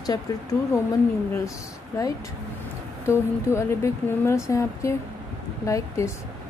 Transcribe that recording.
Chapter 2 Roman numerals, right. तो Hindu Arabic numerals हैं आपके लाइक this.